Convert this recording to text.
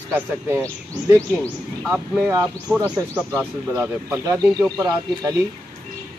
कर सकते हैं। लेकिन अब मैं आपको थोड़ा सा इसका प्रोसेस बता दूँ। 15 दिन के ऊपर आपकी पहली।